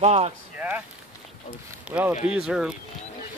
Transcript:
Box. Yeah. Well, the bees are.